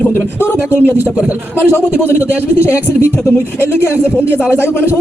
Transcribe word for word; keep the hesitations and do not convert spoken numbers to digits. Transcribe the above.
Phone দেবেন। তোরও ব্যাকল মিয়া disturb করে খালি। মানে সবতি বোঝেনি তো, দেশ বিদেশে এক্সের বিখ্যাত মুই, এর লোকে ফোন দিয়ে জ্বালায়। যাই হোক, মানে।